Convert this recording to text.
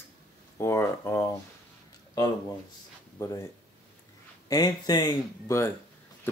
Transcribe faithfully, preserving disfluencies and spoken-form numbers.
Or um, other ones, but uh, anything but.